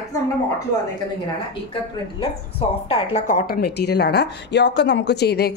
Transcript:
നമ്മുടെ മോഡൽ വന്നേക്കുന്നത് ഇങ്ങനെയാണ്. ഇക്കത്ത് പ്രിന്റിൽ സോഫ്റ്റ് ആയിട്ടുള്ള കോട്ടൺ മെറ്റീരിയൽ ആണ്. യോക്ക് നമുക്ക് ചെയ്തേക്കുന്നത്.